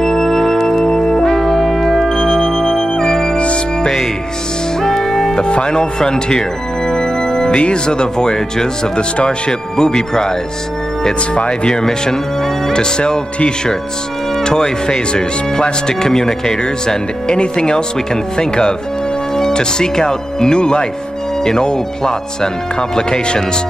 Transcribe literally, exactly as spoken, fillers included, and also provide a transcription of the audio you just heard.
Space, the final frontier. These are the voyages of the Starship Booby Prize. Its five-year mission to sell T-shirts, toy phasers, plastic communicators, and anything else we can think of to seek out new life in old plots and complications.